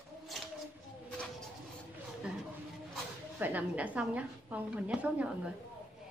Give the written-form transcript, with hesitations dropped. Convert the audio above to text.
Đấy. Vậy là mình đã xong nhá, xong phần nhét xốp nha mọi người.